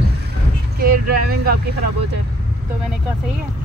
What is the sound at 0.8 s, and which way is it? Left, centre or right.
Speech, right.